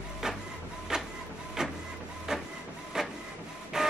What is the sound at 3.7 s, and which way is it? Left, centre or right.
Music, centre.